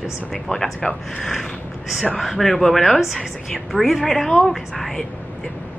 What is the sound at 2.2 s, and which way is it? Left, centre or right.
A woman's voice, centre.